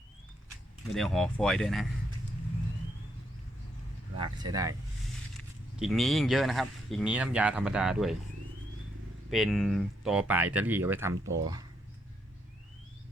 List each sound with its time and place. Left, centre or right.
0.9 s speech: centre
4.2 s speech: centre
5.7 s speech: centre
9.3 s speech: centre